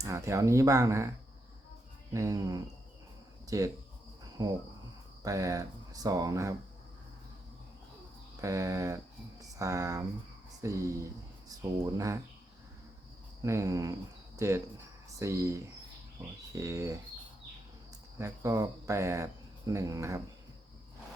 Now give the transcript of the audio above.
แถวนี้บ้างนะฮะ1 7 6 8 2นะครับ8 3 4 0นะฮะ1 7 4โอเค แล้วก็8 1นะครับ